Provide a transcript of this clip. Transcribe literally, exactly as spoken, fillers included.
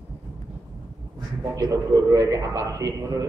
Wong Jonegoro kayak apa sih ngono.